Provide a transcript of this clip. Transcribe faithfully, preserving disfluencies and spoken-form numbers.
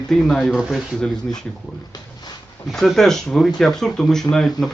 На європейські залізничні колії. І це теж великий абсурд, тому що навіть, наприклад,